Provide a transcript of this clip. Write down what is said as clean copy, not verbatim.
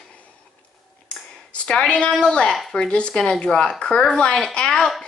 Starting on the left, we're just going to draw a curved line out.